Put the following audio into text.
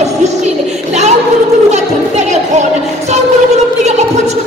Position la uNkulunkulu kade embeke khona. So uNkulunkulu umnike opportunity.